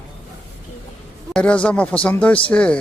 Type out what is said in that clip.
এরা জামা পছন্দ হয়েছে?